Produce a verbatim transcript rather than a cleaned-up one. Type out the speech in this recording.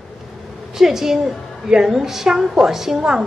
至今仍香火兴旺。